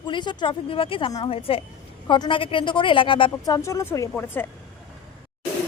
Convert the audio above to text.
Police ও traffic বিভাগকে জানানো হয়েছে। ঘটনাকে কেন্দ্র করে এলাকায় ব্যাপক চাঞ্চল্য ছড়িয়ে পড়েছে।